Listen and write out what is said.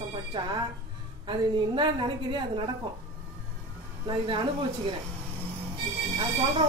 படித்தா அது நீ என்ன நினைக்கிறியோ அது நடக்கும். நான் இதை அனுபவிச்சுக்கிறேன். அது சொல்கிற.